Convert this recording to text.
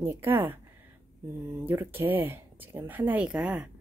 보니까 요렇게 지금 한 아이가.